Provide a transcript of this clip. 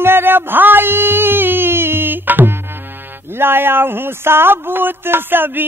मेरे भाई, लाया हूँ साबूत सभी।